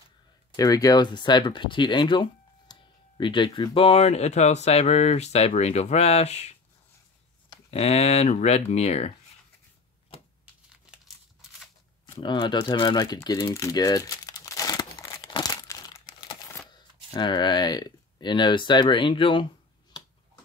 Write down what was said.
Here we go with the Cyber Petite Angel. Reject Reborn, Ital Cyber, Cyber Angel Vrash, and Red Mirror. Oh, don't tell me I'm not going to get anything good. Alright, you know, Cyber Angel.